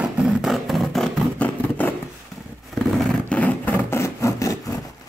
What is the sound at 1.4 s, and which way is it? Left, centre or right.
Vehicle, left.